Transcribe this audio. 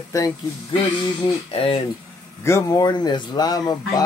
Thank you. Good evening and good morning. It's Lama.